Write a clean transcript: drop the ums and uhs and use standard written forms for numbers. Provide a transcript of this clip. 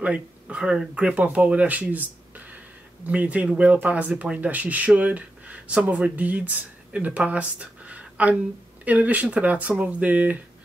Like her grip on power that she's maintained well past the point that she should, some of her deeds in the past, and in addition to that, some of the